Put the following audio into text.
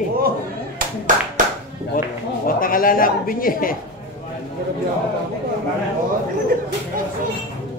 Oh. Potang ala na ku binye.